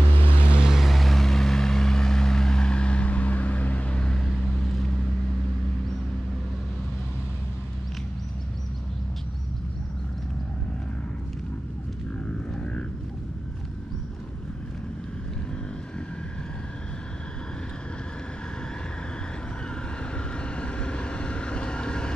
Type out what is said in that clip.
(no speech)